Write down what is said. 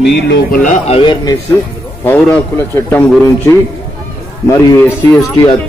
మీ లోపల అవేర్నెస్ పౌర హక్కుల చట్టం గురించి మరియు SC ST.